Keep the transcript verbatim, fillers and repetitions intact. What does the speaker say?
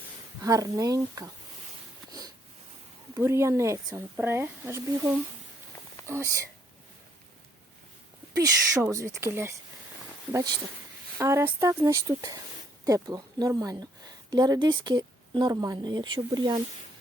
Гарненька. Бур'янець он пре аж бігом. Ось. Пішов звідкилясь. Бачите? А раз так, значить, тут тепло, нормально. Для редиски нормально. Якщо бур'ян.